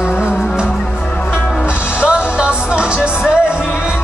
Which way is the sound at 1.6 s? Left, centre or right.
Left.